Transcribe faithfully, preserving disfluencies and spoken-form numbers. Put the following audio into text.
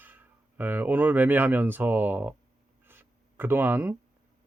에, 오늘 매매하면서 그동안